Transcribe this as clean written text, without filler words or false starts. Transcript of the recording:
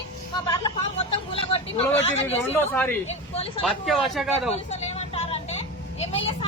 మా బర్ల ఫామ్ మొత్తం కూలగొట్టి కూలగొట్టి ఇది రెండోసారి. బతికే వర్షాకాలం. పోలీసులు ఏమంటారంటే ఎమ్మెల్యే.